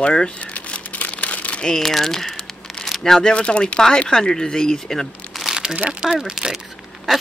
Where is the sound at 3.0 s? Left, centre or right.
Centre.